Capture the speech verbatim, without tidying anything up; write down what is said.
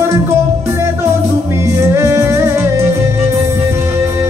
Completo su piel.